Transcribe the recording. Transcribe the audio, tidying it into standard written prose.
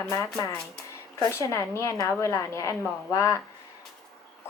มากมาย เพราะฉะนั้นเนี่ยนะเวลาเนี้ยแอนมองว่า